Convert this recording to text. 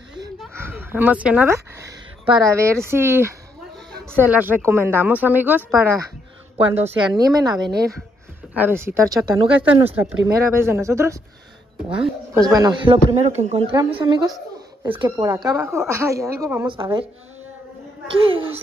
Emocionada para ver si se las recomendamos, amigos, para cuando se animen a venir a visitar Chattanooga. Esta es nuestra primera vez de nosotros. Wow. Pues bueno, lo primero que encontramos, amigos, es que por acá abajo hay algo. Vamos a ver qué es.